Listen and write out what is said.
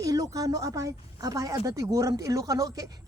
Ilocano, apay? Apay, adda ti guram ti Ilocano,